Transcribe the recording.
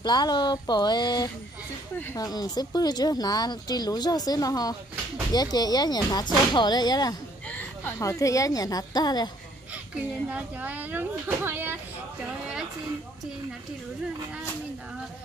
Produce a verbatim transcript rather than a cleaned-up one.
Lá lô bỏ ừ xứ bự chứ nà chỉ lú ra xứ nó họ giá chị giá nhà nà cho họ đấy giá là họ thì giá nhà nà ta đấy. Cái nhà cho em đúng rồi á, cho em chỉ chỉ nà chỉ lú ra á mình đó.